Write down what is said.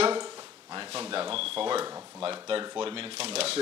I ain't from Dallas. I'm from Fort Worth. I'm from like 30, 40 minutes from Dallas.